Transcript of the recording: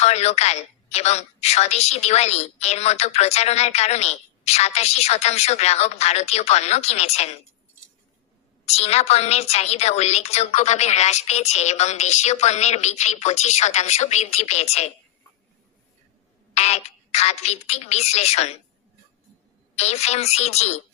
For local এবং স্বদেশি দিওয়ালি এর মতো প্রচারণার কারণে 87% গ্রাহক ভারতীয় পণ্য কিনেছেন। চীনা পণ্যের চাহিদা উল্লেখযোগ্যভাবে হ্রাস পেয়েছে এবং দেশীয় পণ্যের বিক্রি 25% বৃদ্ধি পেয়েছে। ১. খাতভিত্তিক বিশ্লেষণ। এফএমসিজি।